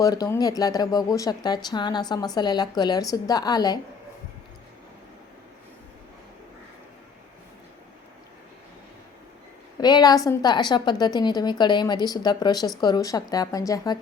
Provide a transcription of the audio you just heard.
परतून घेतला तर बघू शकता छान असा मसाल्याला कलरसुद्धा आला आहे. वेळ असेल तर अशा पद्धतीने तुम्ही कढईमध्ये सुद्धा प्रोसेस करू शकता. पण जेव्हा